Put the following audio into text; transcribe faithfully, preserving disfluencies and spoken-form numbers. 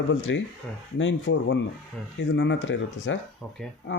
Double three nine four one ಇದು ನನ್ನ ಹತ್ರ ಇರುತ್ತೆ ಸರ್. ಓಕೆ.